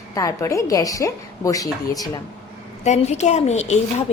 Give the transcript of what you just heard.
তারপরে গ্যাসে বসিয়ে দিয়েছিলাম। তানভিকে আমি এইভাবে